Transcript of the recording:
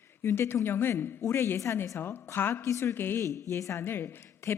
윤 대통령은 올해 예산에서 과학기술계의 예산을